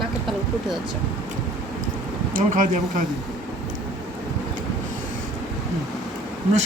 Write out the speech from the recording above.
নাকের তালার উপর উঠে যাচ্ছে। আমি খাওয়া দিই, আমি খাওয়া দিই।